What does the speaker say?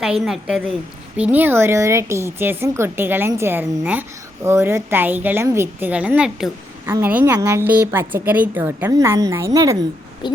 തൈ നട്ടത്. പിന്നെ ഓരോരോ ടീച്ചേഴ്സും കുട്ടികളും ചേർന്ന് ഓരോ തൈകളും വിത്തുകളും നട്ടു. അങ്ങനെ ഞങ്ങളുടെ ഈ പച്ചക്കറി തോട്ടം നന്നായി നടന്നു. പിന്നെ.